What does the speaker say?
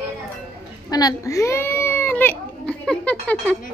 Ano? Li.